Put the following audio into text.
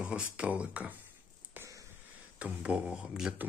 Столика тумбового для.